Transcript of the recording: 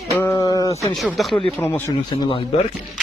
ثاني شوف دخلوا les promotions ثاني الله يبارك.